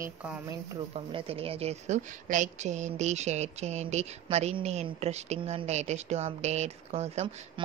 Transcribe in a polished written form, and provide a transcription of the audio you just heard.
Comment రూపంలో తెలియజేస్తూ like చేయండి, షేర్ చేయండి. మరిన్ని interesting and latest updates కోసం.